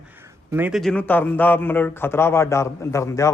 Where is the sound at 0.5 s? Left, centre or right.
Centre.